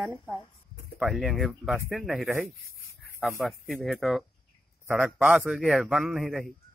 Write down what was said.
पहले बस्ती नहीं रही, अब बस्ती भी है तो सड़क पास हो गई है, बन नहीं रही।